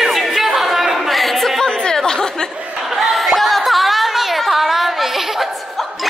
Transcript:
집게 사장인데. 스펀지에 나오는. 야, 나 다람이에, 다람이.